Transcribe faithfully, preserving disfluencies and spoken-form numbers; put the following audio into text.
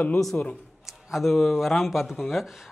Loose வரும், அது வராமல் பார்த்துக்கோங்க.